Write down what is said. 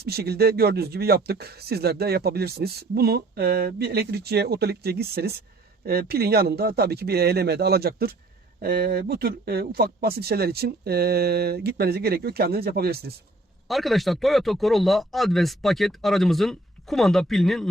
Bir şekilde gördüğünüz gibi yaptık. Sizler de yapabilirsiniz. Bunu bir elektrikçiye, otoelektrikçiye gitseniz pilin yanında tabii ki bir ELM de alacaktır. Bu tür ufak basit şeyler için gitmenize gerek yok. Kendiniz yapabilirsiniz. Arkadaşlar, Toyota Corolla Advance paket aracımızın kumanda pilini